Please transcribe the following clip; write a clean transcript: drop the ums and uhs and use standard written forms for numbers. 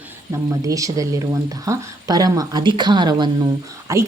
ನಮ್ಮ ದೇಶದಲ್ಲಿರುವಂತಹ ಪರಮ ಅಧಿಕಾರವನ್ನು.